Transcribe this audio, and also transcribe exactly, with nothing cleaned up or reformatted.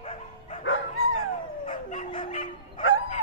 (no speech)